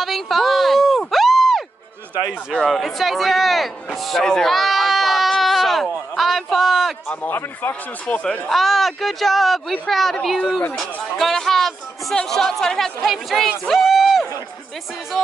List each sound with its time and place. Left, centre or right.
0.0 s a sound: centre
2.6 s a man's voice: centre
4.5 s bleat: centre
7.2 s speech: left
8.5 s a man's voice: centre
15.1 s music: centre